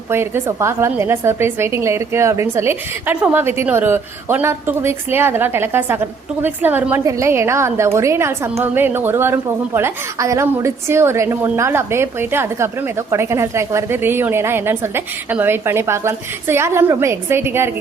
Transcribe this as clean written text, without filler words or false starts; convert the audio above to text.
போயிருக்கு. ஸோ பார்க்கலாம் என்ன சர்ப்ரைஸ் வெயிட்டிங்கில் இருக்குது அப்படின்னு சொல்லி. கன்ஃபார்மாக வித்தின் ஒரு 1 ஆர் 2 வீக்ஸ்லேயே அதெல்லாம் டெலிகாஸ்ட் ஆகும். 2 வீக்ஸில் வருமான்னு தெரியல. ஏன்னா அந்த ஒரே நாள் சம்பவமே இன்னும் ஒரு வாரம் போகும் போல். அதெல்லாம் முடிச்சு ஒரு 2-3 நாள் அப்படியே போயிட்டு அதுக்கப்புறம் ஏதோ கொடைக்கானல் ட்ராக் வருது, ரீயூனியனா என்னன்னு சொல்லிட்டு நம்ம வெயிட் பண்ணி பார்க்கலாம். ஸோ யாரெல்லாம் ரொம்ப எக்ஸைட்டிங்காக இருக்கீங்க?